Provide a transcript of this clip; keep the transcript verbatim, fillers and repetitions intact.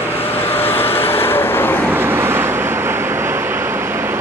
(no speech)